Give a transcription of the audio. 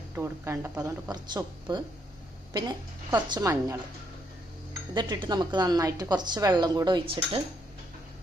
ഇട്ട് കൊടുക്കാണ്ട്. അപ്പോൾ അതുകൊണ്ട് കുറച്ച് ഉപ്പ്, പിന്നെ കുറച്ച് മഞ്ഞൾ ഇതിട്ടിട്ട് നമുക്ക് നന്നായിട്ട് കുറച്ച് വെള്ളം കൂടെ ഒഴിച്ചിട്ട്.